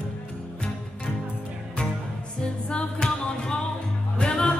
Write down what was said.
Since I've come on home, well,